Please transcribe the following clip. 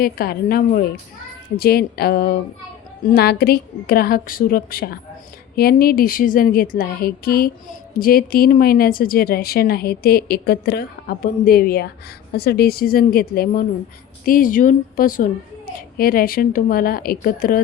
कारणामुळे जे नागरिक ग्राहक सुरक्षा यांनी डिसिजन घेतला आहे की जे 3 महिन्याचं जे रॅशन आहे ते एकत्र आपण देऊया, असं डिसिजन घेतलं आहे. म्हणून 30 जूनपासून हे रॅशन तुम्हाला एकत्र.